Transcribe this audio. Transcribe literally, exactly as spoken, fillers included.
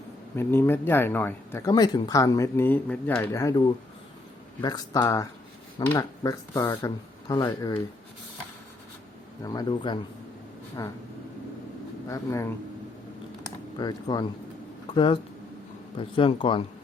เม็ดนี้เม็ดใหญ่หน่อย แต่ก็ไม่ถึงพันเม็ดนี้เม็ดใหญ่เดี๋ยวให้ดู Black Star น้ำหนัก Black Star กันเท่าไหร่เอ่ย เดี๋ยวมาดูกัน อ่ะ แป๊บหนึ่ง เปิดก่อนเครื่องเปิดเครื่องก่อน